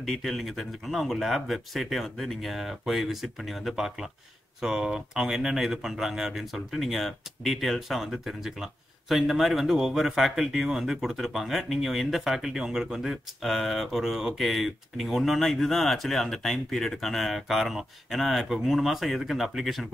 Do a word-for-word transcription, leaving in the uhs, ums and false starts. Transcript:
Detail நீங்கள் தெரிஞ்சுக்கணும்னா அவங்க லேப் வெப்சைட்டே வந்து நீங்கள் போய் விசிட் பண்ணி வந்து பார்க்கலாம். ஸோ அவங்க என்னென்ன இது பண்ணுறாங்க அப்படின்னு சொல்லிட்டு நீங்கள் டீட்டெயில்ஸாக வந்து தெரிஞ்சுக்கலாம். ஸோ இந்த மாதிரி வந்து ஒவ்வொரு ஃபேக்கல்ட்டியும் வந்து கொடுத்துருப்பாங்க. நீங்கள் எந்த ஃபேக்கல்ட்டி உங்களுக்கு வந்து ஒரு ஓகே நீங்கள் ஒன்று ஒன்றா இதுதான் ஆக்சுவலி அந்த டைம் பீரியடுக்கான காரணம். ஏன்னா இப்போ மூணு மாதம் எதுக்கு இந்த அப்ளிகேஷன்